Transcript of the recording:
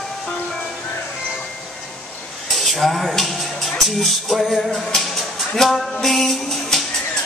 Try to square not being.